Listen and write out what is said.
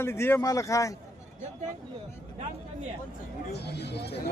दिये मला काय.